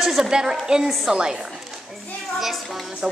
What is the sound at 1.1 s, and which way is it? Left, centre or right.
Speech, centre.